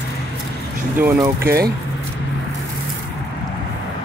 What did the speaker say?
She's doing okay.